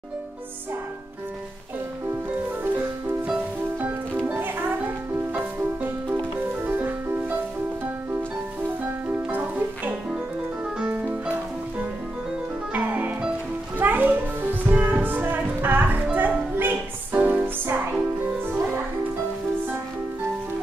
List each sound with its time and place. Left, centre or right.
2.6 s music: right
8.6 s music: right
12.7 s music: right